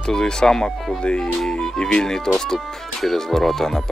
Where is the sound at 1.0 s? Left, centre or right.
Left.